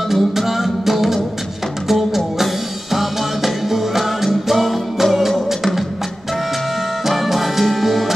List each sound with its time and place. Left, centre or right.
0.1 s music: centre
7.1 s music: centre